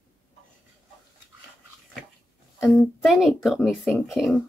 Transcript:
And then it got me thinking.